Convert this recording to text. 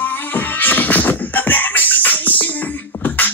A bad reputation.